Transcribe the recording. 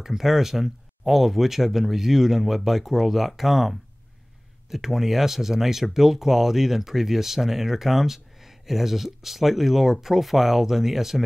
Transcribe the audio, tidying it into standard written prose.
Comparison, all of which have been reviewed on webbikeworld.com. The 20S has a nicer build quality than previous Sena intercoms. It has a slightly lower profile than the SM.